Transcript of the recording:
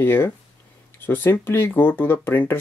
Here, so simply go to the printer